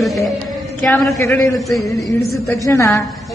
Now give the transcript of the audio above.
ಇರುತ್ತೆ. ಕ್ಯಾಮ್ರಾ ಕೆಳಗಡೆ ಇಳಿಸಿದ ತಕ್ಷಣ.